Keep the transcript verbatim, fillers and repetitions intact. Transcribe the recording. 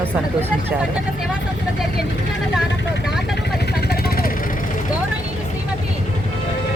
సంతోషించారు. స్వచ్ఛంద సేవా సంస్థలో జరిగే నిత్యాన్నదానంలో దాతలు మరియు సందర్భము గౌరవనీయులు శ్రీమతి.